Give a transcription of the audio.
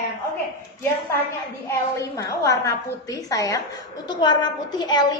Oke, yang tanya di L5 warna putih sayang. Untuk warna putih L5.